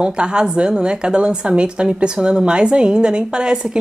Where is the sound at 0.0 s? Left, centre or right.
Right.